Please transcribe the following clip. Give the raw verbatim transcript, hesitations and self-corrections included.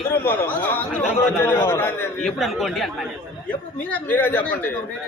అందరం పోదాం. అందరం పోదాం. ఎప్పుడు అనుకోండి అంటున్నాను నేను. ఎప్పుడు మీరే మీరే చెప్పండి.